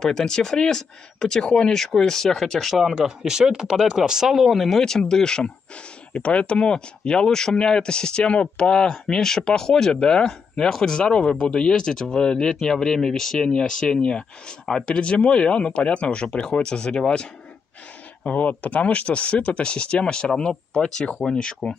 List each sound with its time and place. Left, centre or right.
0.0 s speech: centre
1.7 s speech: centre
2.7 s speech: centre
3.9 s speech: centre
4.3 s speech: centre
6.1 s speech: left
16.3 s speech: centre
18.3 s speech: left; by 21.5 s centre